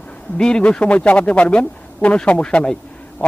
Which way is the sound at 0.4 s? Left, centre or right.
Centre.